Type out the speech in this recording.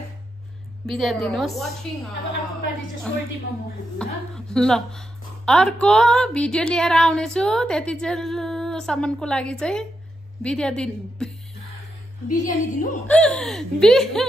बिदा दिनुहोस्। ल, अर्को भिडियो लिएर आउनेछु। त्यति जेलसम्मको लागि चाहिँ बिदा दिन। बिरयानी दिनु।